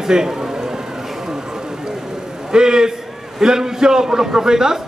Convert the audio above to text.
¿Eres el anunciado por los profetas?